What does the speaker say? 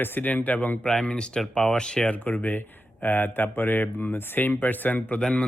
President এবং prime minister পাওয়ার share করবে, তারপরে সেম পার্সন প্রধানমন্ত্রী।